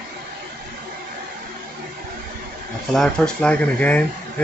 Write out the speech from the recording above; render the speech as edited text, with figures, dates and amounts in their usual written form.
A flag, first flag in the game.